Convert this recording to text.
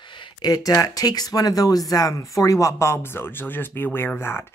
It takes one of those 40-watt bulbs though, so just be aware of that.